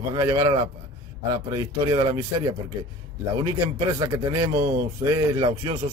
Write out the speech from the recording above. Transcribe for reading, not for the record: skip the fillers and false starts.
Van a llevar a la prehistoria de la miseria, porque la única empresa que tenemos es la Acción Social.